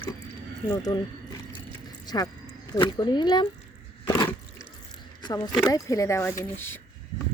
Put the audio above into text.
নতুন শাক তৈরি করে নিলাম। সমস্তটাই ফেলে দেওয়া জিনিস।